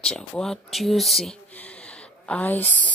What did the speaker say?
What do you see? I